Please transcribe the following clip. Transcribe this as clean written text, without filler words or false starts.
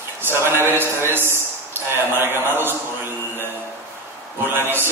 Se van a ver esta vez amalgamados por la visión.